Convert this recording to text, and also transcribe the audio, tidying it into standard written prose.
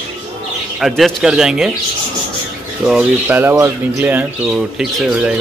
Adjust कर जाएंगे। तो अभी पहला बार निकले हैं तो ठीक से हो जाएगा।